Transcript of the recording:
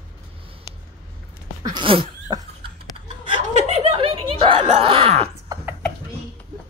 I did not mean to get you.